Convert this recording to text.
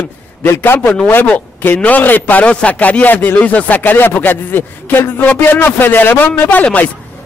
Del campo nuevo que no reparó Zacarías ni lo hizo Zacarías, porque dice que el gobierno federal, bueno, me vale más.